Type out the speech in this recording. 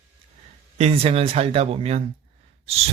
인생을 살다 보면.